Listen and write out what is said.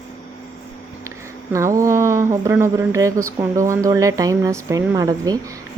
ನಾವು ಒಬ್ರನ್ನೊಬ್ರನ್ನ ರೇಗಿಸ್ಕೊಂಡು ಒಂದೊಳ್ಳೆ ಟೈಮ್ನ ಸ್ಪೆಂಡ್ ಮಾಡಿದ್ವಿ.